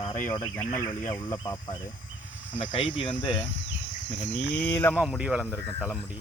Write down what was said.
அறையோட ஜன்னல் வழியாக உள்ளே பார்ப்பார். அந்த கைதி வந்து மிக நீளமாக முடி வளர்ந்துருக்கும், தலைமுடி.